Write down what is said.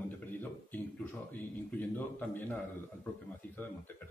Monte Perdido, incluso incluyendo también al propio macizo de Monte Perdido.